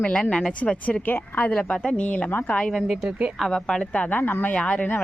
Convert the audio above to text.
இல்லைன்னு நினச்சி வச்சுருக்கேன். அதில் பார்த்தா நீளமாக காய் வந்துட்டுருக்கு. அவள் பழுத்தாதான் நம்ம யாருன்னு.